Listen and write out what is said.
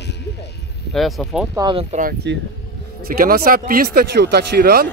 É, só faltava entrar aqui. Isso aqui é a nossa pista, tio. Tá tirando?